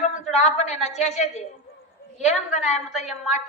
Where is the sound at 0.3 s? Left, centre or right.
Left.